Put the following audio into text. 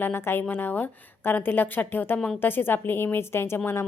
मुलांना काही म्हणावं, कारण ते लक्षात ठेवता, मग तशीच आपली इमेज त्यांच्या मनामध्ये.